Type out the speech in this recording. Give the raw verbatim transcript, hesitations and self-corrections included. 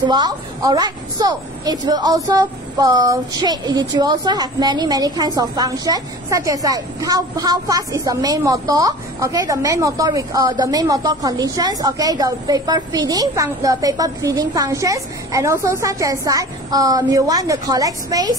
Well. Alright, so it will also uh, change. It will also have many many kinds of function, such as like how how fast is the main motor, okay, the main motor uh, the main motor conditions, okay, the paper feeding fun- the paper feeding functions, and also such as like um you want to collect space.